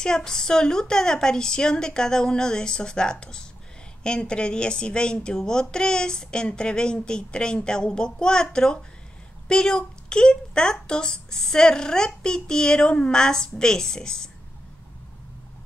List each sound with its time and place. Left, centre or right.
0.0 s a woman's voice: centre